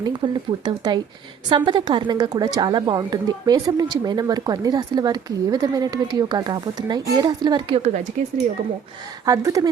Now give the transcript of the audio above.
Pending పనులు పూర్తవుతాయి. సంపద కారణంగా కూడా చాలా బాగుంటుంది. మేషం నుంచి మీనం వరకు అన్ని రాశుల వారికి ఏ విధమైనటువంటి యోగాలు రాబోతున్నాయి, ఏ రాశుల వారికి యొక్క గజకేసరి యోగము అద్భుతమైన.